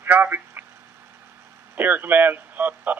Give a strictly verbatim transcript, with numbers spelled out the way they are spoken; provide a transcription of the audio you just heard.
Copy. Here, command.